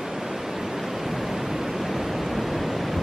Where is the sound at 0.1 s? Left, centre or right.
Centre.